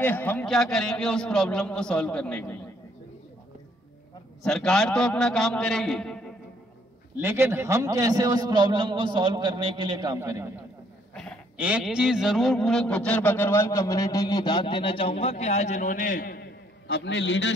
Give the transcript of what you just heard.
हम क्या करेंगे उस प्रॉब्लम को सॉल्व करने के लिए। सरकार तो अपना काम करेगी, लेकिन हम कैसे उस प्रॉब्लम को सॉल्व करने के लिए काम करेंगे। एक चीज जरूर पूरे गुज्जर बकरवाल कम्युनिटी की दाद देना चाहूंगा कि आज इन्होंने अपने लीडर।